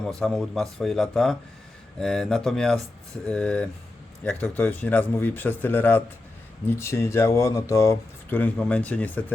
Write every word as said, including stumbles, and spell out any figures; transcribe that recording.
Samochód ma swoje lata. E, Natomiast, e, jak to ktoś nieraz mówi, przez tyle lat nic się nie działo, no to w którymś momencie niestety.